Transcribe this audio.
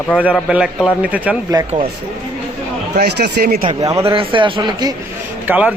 আপনারা যারা black colour নিতে চান, ব্ল্যাকও আছে, প্রাইসটা সেমই থাকবে। আমাদের কাছে আসলে কি কালার।